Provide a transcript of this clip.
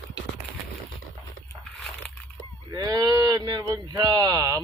এ নির্বংশা।